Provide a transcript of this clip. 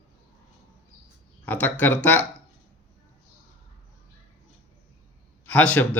आता कर्ता हा शब्द.